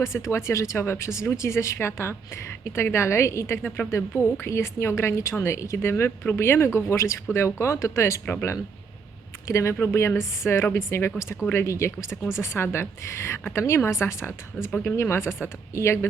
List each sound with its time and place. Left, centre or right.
0.0 s speech: left
8.3 s speech: left
9.5 s speech: left